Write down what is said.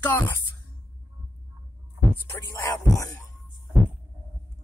Off. It's a pretty loud one.